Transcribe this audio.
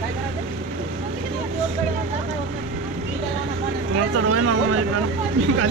तुम्हाला चढवाय ना.